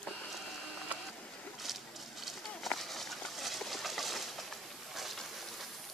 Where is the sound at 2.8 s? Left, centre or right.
Centre.